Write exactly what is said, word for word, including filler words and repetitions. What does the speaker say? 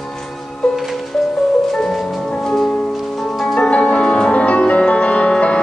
(no speech)